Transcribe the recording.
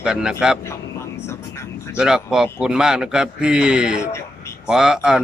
กันนะครับ สำหรับขอบคุณมากนะครับที่ ขออ